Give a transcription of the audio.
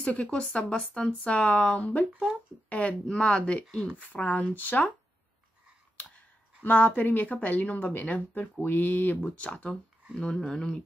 Visto che costa abbastanza un bel po', è made in Francia, ma per i miei capelli non va bene, per cui è bocciato, non mi